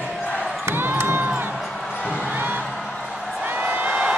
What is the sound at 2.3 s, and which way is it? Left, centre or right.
Music, right.